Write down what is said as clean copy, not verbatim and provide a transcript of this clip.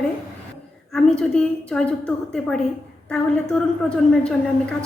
আমি যদি জয়যুক্ত হতে পারি, তাহলে তরুণ প্রজন্মের জন্য আমি কাজ।